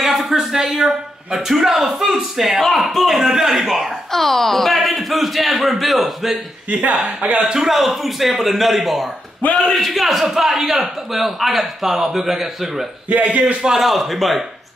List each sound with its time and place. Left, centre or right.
0.0 s a man's voice: centre
2.6 s a man's voice: centre
4.1 s speech: centre
6.7 s speech: right
7.5 s a man's voice: centre
13.1 s speech: right
13.6 s a man's voice: centre
13.8 s speech: centre